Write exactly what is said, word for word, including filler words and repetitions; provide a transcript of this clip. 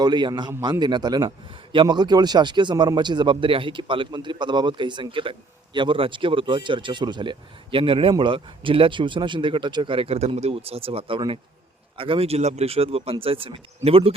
गोगावले यांना हा मान देण्यात आल्यानं यामागं केवळ शासकीय समारंभाची जबाबदारी आहे की पालकमंत्री पदाबाबत काही संकेत आहेत, यावर राजकीय वर्तुळात चर्चा सुरू झाली आहे. या निर्णयामुळे जिल्ह्यात शिवसेना शिंदे गटाच्या कार्यकर्त्यांमध्ये उत्साहाचं वातावरण आहे. आगामी जिल्हा परिषद व पंचायत समिती निवडणुकी.